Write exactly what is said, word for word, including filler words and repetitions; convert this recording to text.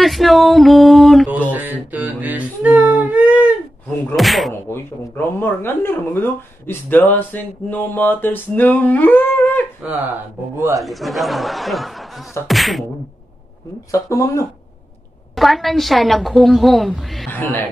Snowman. Doesn't to the snowman. Wrong grammar mo ko, wrong grammar. Nga nila mo gulo. Is doesn't no matter snowman. Ah, buguan, di ko grammar. Sakto mo. Hmm? Sakto ma'am no. Kuan man siya, naghunghong.